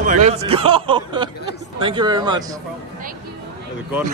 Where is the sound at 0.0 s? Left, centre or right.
Right.